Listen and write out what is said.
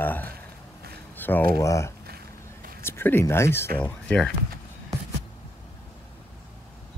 So it's pretty nice though. Here.